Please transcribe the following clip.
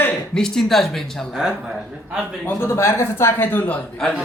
নিশ্চিন্তে আসবে ইনশাল্লাহ। হ্যাঁ ভাই আসবে। আসবে। অন্তত ভাইয়ের কাছে চা খাইতে হলেও আসবে। আসবে।